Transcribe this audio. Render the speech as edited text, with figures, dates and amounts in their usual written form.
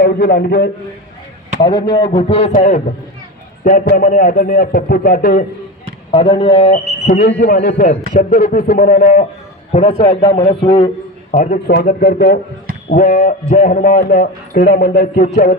रावजी लांडगे, आदरणीय घोटुळे साहेब, त्याचप्रमाणे आदरणीय पप्पू चाटे, आदरणीय सुनीलजी माने सर, शब्दरूपी सुमनानं पुन्हा एकदा मनस्वी हार्दिक स्वागत करतो व जय हनुमान क्रीडा मंडळ केजच्या.